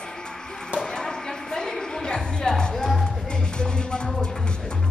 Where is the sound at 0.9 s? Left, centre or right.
Left.